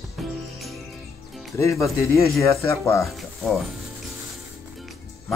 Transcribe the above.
Três baterias e essa é a quarta, ó.